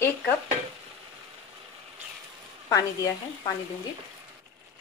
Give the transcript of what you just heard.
1 cup पानी दिया है, पानी दूंगी।